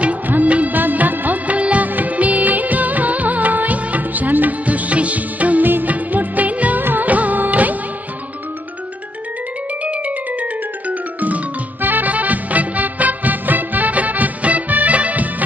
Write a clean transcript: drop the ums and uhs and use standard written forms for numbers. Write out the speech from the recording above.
আমি বাবা অবলা মেয়ে নই, শান্ত শিষ্ট মেয়ে মোটে নই।